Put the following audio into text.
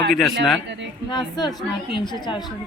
किती असणार? जास्त असणार, 300-400.